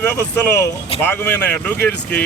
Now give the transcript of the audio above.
వ్యవస్థలో భాగమైన అడ్వకేట్స్కి.